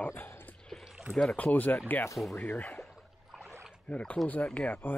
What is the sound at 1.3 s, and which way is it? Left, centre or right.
Speech, left.